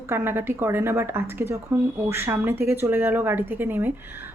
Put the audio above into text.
কান্নাকাটি করে না, বাট আজকে যখন ওর সামনে থেকে চলে গেল গাড়ি থেকে নেমে,